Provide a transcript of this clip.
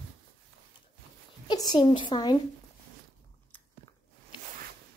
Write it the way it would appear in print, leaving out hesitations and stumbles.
It seemed fine.